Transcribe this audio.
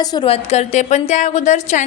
सुरुवात करते, पण त्या अगोदर.